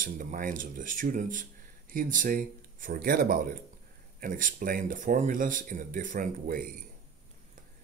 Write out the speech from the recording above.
In the minds of the students, he'd say, "Forget about it," and explain the formulas in a different way.